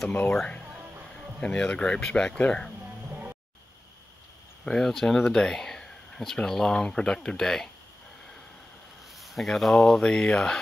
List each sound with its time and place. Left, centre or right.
0.1 s speech: left
1.4 s speech: centre
4.6 s speech: centre
9.2 s speech: centre